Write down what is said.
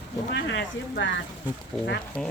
ถุงละ50 บาท มีปู